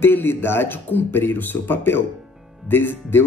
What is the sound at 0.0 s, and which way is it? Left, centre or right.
Speech, left.